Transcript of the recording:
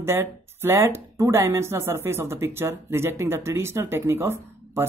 That flat two-dimensional surface of the picture, rejecting the traditional technique of.